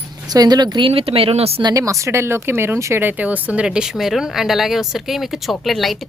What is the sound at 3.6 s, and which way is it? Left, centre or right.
Speech, centre.